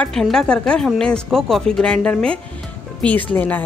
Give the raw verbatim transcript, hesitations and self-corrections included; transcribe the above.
ठंडा कर कर हमने इसको कॉफ़ी ग्राइंडर में पीस लेना है।